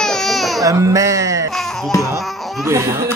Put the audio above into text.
엄마. 누구야? 누구예요?